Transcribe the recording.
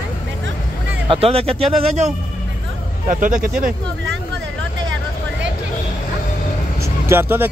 ¿Atol de qué tiene, señor? ¿Atol de qué tiene? Blanco de elote y arroz con leche. ¿Qué atol de